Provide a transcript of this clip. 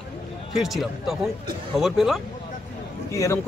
ফিরছিলাম, তখন খবর পেলাম কি এরকম।